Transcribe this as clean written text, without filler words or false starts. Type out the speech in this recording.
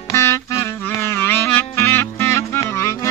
(no speech)